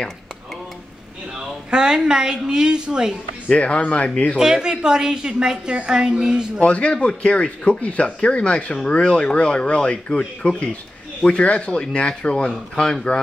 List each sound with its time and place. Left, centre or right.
1.7 s a woman's voice: centre
3.4 s speech: left
4.4 s a woman's voice: centre
6.6 s speech: left